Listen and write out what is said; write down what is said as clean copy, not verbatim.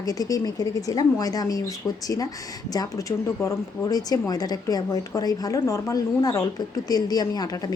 আগে থেকেই মেখে রেখেছিলাম, ময়দা আমি ইউজ করছি না, যা প্রচণ্ড গরম পড়েছে ময়দাটা একটু অ্যাভয়েড করাই ভালো। নর্মাল নুন আর অল্প একটু তেল দিয়ে আমি আটাটা।